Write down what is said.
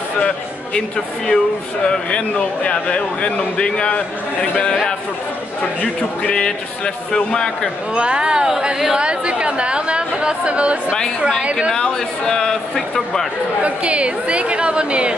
Interviews, random, ja, heel random dingen. En ik ben een soort YouTube creator slash filmmaker. Wauw, en wat is uw kanaalnaam voor als ze willen subscriben? Mijn kanaal is Victor Bart. Oké, zeker abonneren.